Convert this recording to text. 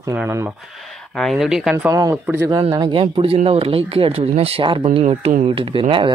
ஓகேங்களா நண்பா? இந்த வீடியோ கன்ஃபார்மாக உங்களுக்கு பிடிச்சிருக்குன்னு நினைக்கிறேன். பிடிச்சிருந்தா ஒரு லைக்கு அடிச்சு பார்த்தீங்கன்னா ஷேர் பண்ணி மட்டும் விட்டுட்டு போயிருங்க.